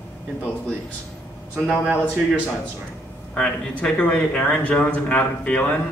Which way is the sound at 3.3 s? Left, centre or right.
Centre.